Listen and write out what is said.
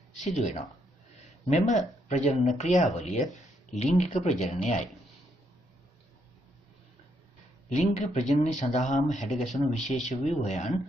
සිදු වෙනවා. මෙම ප්‍රජනන ක්‍රියාවලිය ලිංගික ප්‍රජනනයයි. ලිංගික ප්‍රජනනය සඳහාම හැඩගැසුණු විශේෂ ව්‍යුහයන්.